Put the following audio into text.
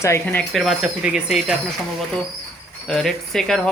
এখানে এক পেয়ার বাচ্চা ফুটে গেছে, এটা আপনার সম্ভবত রেড সেকার।